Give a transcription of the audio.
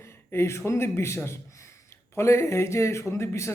এই সন্দীপ বিশ্বাস। ফলে এই যে সন্দীপ বিশ্বাস।